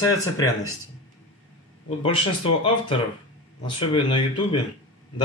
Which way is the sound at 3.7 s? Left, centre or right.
Centre.